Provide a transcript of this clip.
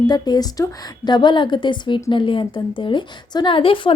Taste double ಆಗುತ್ತೆ ಸ್ವೀಟ್ನಲ್ಲಿ ಅಂತಂತೇಳಿ. So ನಾನು ಅದೇ ಫಾಲೋ.